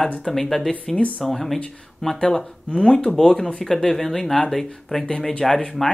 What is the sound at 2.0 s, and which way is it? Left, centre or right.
Speech, left.